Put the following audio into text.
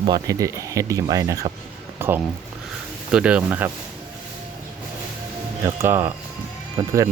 บอร์ด HDMI นะครับของ ตัวเดิมนะครับ แล้วก็ เพื่อนๆ